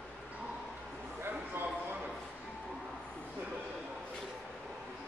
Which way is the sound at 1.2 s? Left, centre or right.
Right.